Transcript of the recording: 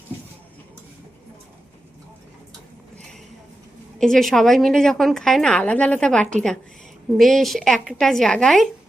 এই যে সবাই মিলে যখন খায় না, আলাদা আলাদা বাটি না, বেশ একটা জায়গায়।